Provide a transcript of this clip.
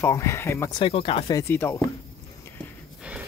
方係墨西哥咖啡之都。